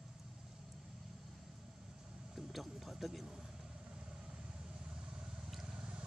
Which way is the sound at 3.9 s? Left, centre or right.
Right.